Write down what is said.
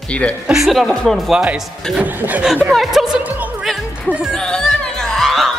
Eat it. I sit on a throne of lies. I'm lactose intolerant.